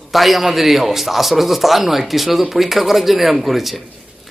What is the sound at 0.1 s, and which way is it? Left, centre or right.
A man's voice, centre.